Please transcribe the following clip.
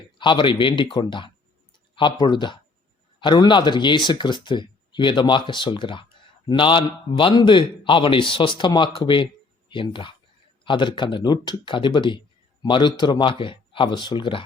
அவரை வேண்டிக் கொண்டான். அப்பொழுது அருள்நாதர் இயேசு கிறிஸ்து இவ்விதமாக சொல்கிறார், நான் வந்து அவனை சொஸ்தமாக்குவேன் என்றார். அதற்கு அந்த நூற்றுக்கு அதிபதி மறுத்துரமாக அவர் சொல்கிறார்.